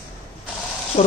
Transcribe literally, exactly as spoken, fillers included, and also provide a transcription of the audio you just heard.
So.